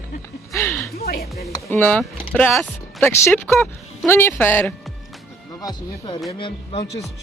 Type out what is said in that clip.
Moje byli. No, raz. Tak szybko? No nie fair. No właśnie, nie fair. Ja miałem, mam czys.